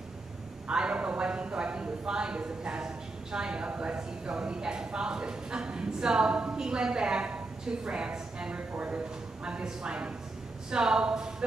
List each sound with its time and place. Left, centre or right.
0.7 s speech: right